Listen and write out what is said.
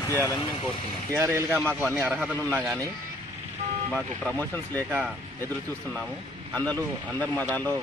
చేయాలని మేము కోరుతున్నాం. టీఆర్ఏలుగా మాకు అన్ని అర్హతలు ఉన్నా కానీ మాకు ప్రమోషన్స్ లేక ఎదురు చూస్తున్నాము. అందరు మా దానిలో.